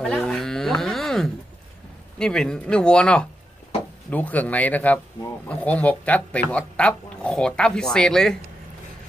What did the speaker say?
นี่เป็นเนื้อวัวเนาะ ดูเครื่องในนะครับ น้องโคมบอกจัดเต็ม เอาตับ ขอตับพิเศษเลย